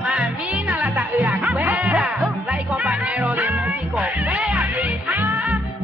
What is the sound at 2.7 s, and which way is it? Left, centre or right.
Music, centre.